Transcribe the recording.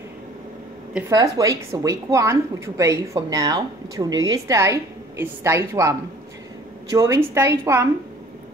The first week, so week one, which will be from now until New Year's Day, is stage one. During stage one,